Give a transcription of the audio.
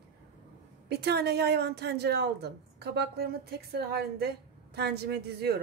Bir tane yayvan tencere aldım. Kabaklarımı tek sıra halinde tencereme diziyorum.